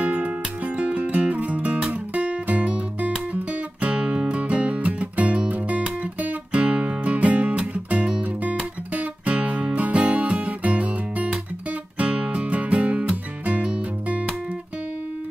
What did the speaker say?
(no speech)